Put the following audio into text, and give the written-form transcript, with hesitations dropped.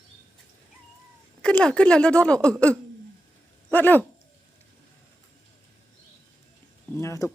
ขึ้นแล้วขึ้นแล้วเร็วโดดเร็วเออเออ โดดเร็ว ทุก